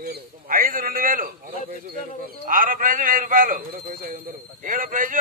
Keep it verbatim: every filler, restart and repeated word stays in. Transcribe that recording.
ఐదు రెండు వేలు, ఆరో ప్రైజు వెయ్యి రూపాయలు, ఏడో ప్రైజు.